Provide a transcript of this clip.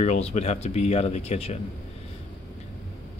Would have to be out of the kitchen.